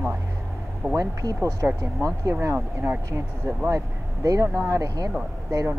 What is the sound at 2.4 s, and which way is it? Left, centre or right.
Speech, right.